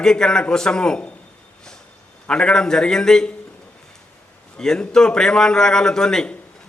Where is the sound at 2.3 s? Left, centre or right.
Centre.